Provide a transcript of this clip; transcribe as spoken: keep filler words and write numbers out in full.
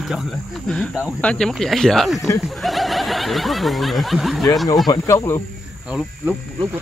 Cho lại. Tao chỉ mất dạy dở. Khóc luôn mọi người. Vừa anh ngu anh khóc luôn. Không, lúc lúc lúc của.